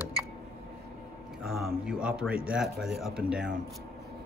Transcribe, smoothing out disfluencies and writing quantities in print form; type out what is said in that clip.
You operate that by the up and down.